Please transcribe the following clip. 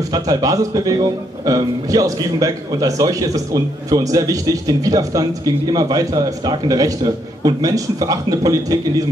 Stadtteilbasisbewegung hier aus Gievenbeck, und als solche ist es für uns sehr wichtig, den Widerstand gegen die immer weiter erstarkende Rechte und menschenverachtende Politik in diesem